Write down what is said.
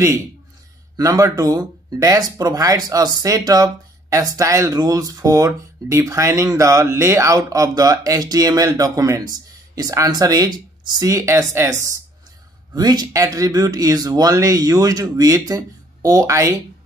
Number 2, dash provides a set of style rules for defining the layout of the HTML documents. Its answer is CSS. Which attribute is only used with OI?